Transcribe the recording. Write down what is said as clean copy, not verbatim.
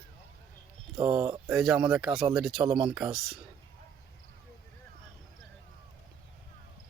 তো এই যে আমাদের কাজ অলরেডি চলমান কাজ।